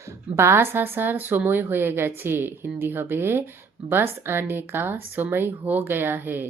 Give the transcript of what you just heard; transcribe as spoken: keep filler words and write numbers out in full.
বাস আসার সময় হয়ে গেছে, হিন্দি হবে बस आने का समय हो गया है।